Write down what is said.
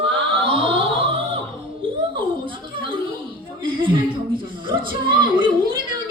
오, 신기하네요. 최경이잖아요. 그렇죠. 우리 오우리 배우님.